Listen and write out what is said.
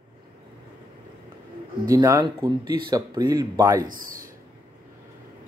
दिनांक 29 अप्रैल 22।